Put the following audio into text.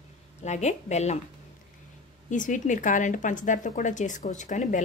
అలాగే బెల్లం. ఈ స్వీట్ మీరు కావాలంటే పంచదారతో కూడా చేసుకోవచ్చు, కానీ బెల్లం.